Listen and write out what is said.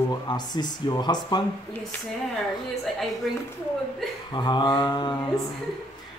Assist your husband? Yes, sir. Yes, I bring food. Haha. Yes.